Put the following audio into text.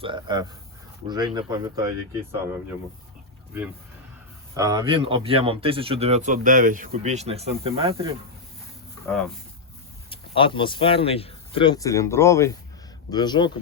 F. Уже й не пам'ятаю, який саме в ньому він. Він об'ємом 1909 кубічних сантиметрів. Атмосферний, трьохциліндровий движок.